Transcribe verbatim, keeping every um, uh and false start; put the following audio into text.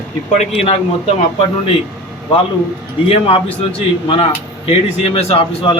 ఇప్పటికీ నాకు మొత్తం అప్పటి నుండి వాళ్ళు డిఎం ఆఫీస్ నుంచి మన కేడీసీఎంఎస్ ఆఫీస్ వాళ్ళ.